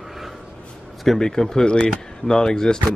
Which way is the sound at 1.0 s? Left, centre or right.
Centre.